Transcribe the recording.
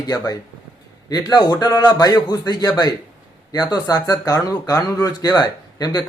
ગયા ભાઈ. એટલા હોટલવાળા ભાઈઓ ખુશ થઈ ગયા ભાઈ કે આ તો સાક્ષાત કાનુડો જ કહેવાય, કેમ કે.